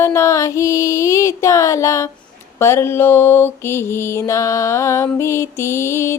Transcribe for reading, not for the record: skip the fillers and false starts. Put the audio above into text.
नाही त्याला, परलोकीही ना भीती.